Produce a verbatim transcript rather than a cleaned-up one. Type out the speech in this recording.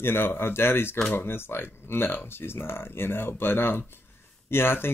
you know, a daddy's girl, and it's like, no, she's not, you know. But um, yeah, I think.